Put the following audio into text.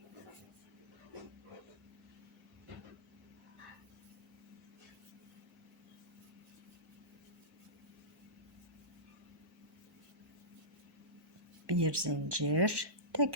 Bir zincir.